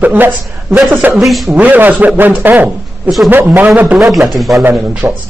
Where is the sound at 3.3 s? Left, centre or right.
Right.